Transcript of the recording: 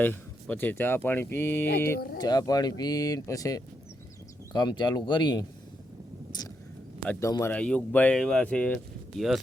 પછી ચા પાણી પી પછી કામ ચાલુ કરી. આજ તો અમારા યુગભાઈ આવ્યા છે, યશ.